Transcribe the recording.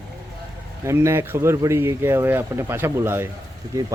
એમને ખબર પડી ગઈ કે હવે આપણને પાછા બોલાવે, તો કે.